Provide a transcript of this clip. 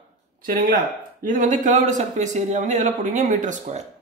சரிங்களா? இது வந்து curved surface area வந்து எதில் போடுவீங்க? Metre square.